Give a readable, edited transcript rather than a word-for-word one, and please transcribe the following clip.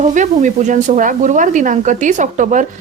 भव्य भूमिपूजन सोहळा गुरुवार दिनांक 30 ऑक्टोबर.